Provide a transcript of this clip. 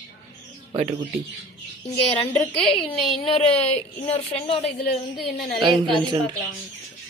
Fighter குட்டி. இங்க ரெண்டு இருக்கு. இன்னொரு ஃப்ரெண்டோட இதுல வந்து என்ன நிறைய இருக்கு, அதையும் பார்க்கலாம்.